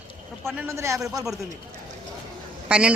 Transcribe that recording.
1250 రూపాయలు పడుతుంది. 12.